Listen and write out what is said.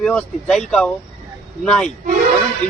व्यवस्थित जाईल का हो? नाही. म्हणून.